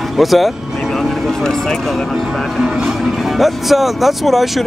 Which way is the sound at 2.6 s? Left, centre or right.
Centre.